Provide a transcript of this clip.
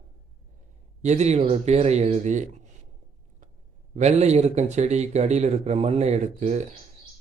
எதிரிகளோட பேரை எழுதி வெள்ளை எருக்கஞ்செடிக்கு அடியில் இருக்கிற மண்ணை எடுத்து.